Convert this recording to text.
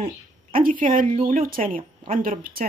عندي فيها الأولى والثانية، غنضرب بالثانية.